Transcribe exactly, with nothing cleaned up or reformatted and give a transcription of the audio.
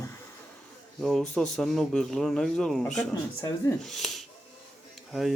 Ya usta, senin o bıyıkların ne güzel olmuş ya. Hakikaten mi? Sevdin? He.